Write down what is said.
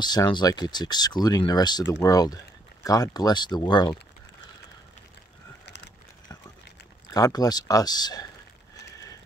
Sounds like it's excluding the rest of the world. God bless the world. God bless us.